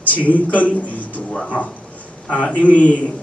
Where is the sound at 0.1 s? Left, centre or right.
Left.